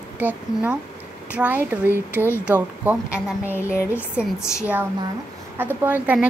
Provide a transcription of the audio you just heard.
technotraderetail.com എന്ന mail ഐഡിയിൽ send ചെയ്യാവുന്നതാണ്. അതുപോലെ തന്നെ.